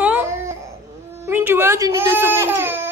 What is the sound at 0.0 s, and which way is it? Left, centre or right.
Babbling, centre.